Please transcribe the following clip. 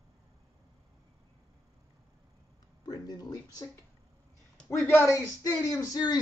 Brendan Leipsic. We've got a Stadium Series